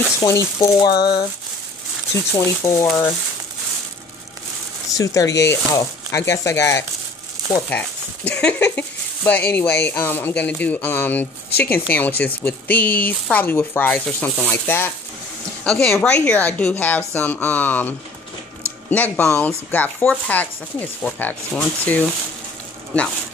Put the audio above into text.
24, 224, 238. Oh, I guess I got 4 packs. But anyway, I'm going to do chicken sandwiches with these, probably with fries or something like that. Okay, and right here I do have some neck bones. Got 4 packs. I think it's 4 packs. 1, 2. No.